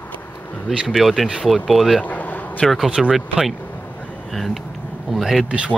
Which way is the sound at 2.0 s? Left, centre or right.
Left.